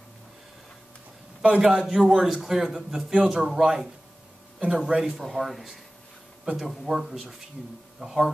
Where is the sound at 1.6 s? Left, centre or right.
Centre.